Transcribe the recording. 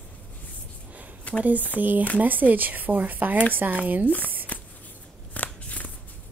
What is the message for fire signs?